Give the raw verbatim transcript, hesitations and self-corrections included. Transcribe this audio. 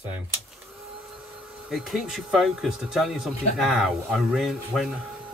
So it keeps you focused. To tell you something now, I really when.